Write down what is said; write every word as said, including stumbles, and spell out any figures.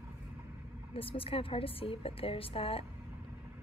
This one's kind of hard to see, but there's that.